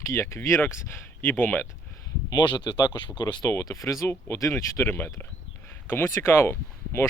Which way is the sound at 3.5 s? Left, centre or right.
Left.